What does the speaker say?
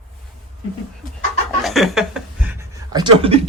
I told you.